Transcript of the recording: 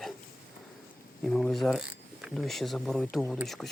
І, мабуть, зараз піду ще заберу і ту вудочку.